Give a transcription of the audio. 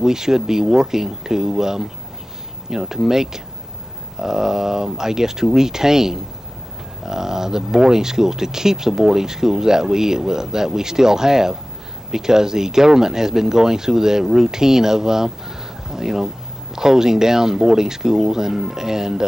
We should be working to, you know, to make, I guess, to retain the boarding schools, to keep the boarding schools that we still have, because the government has been going through the routine of, you know, closing down boarding schools and